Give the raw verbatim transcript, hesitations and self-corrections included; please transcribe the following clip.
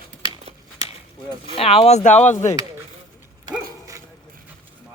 আওয়াজ দে, আওয়াজ দে।